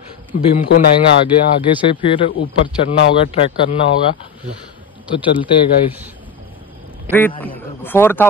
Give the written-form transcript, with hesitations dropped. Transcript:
भीमकुंड आएगा आगे, आगे से फिर ऊपर चढ़ना होगा, ट्रैक करना होगा। तो चलते हैं गाइस। 4।